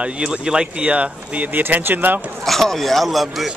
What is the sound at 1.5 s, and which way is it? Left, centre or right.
Speech, right.